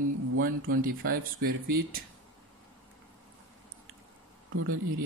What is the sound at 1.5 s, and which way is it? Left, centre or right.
Speech, right.